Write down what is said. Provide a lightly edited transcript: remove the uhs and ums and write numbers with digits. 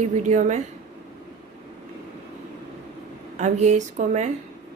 Video में। अब ये इसको मैं।